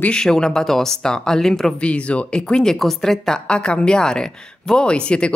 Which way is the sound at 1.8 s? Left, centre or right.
Left.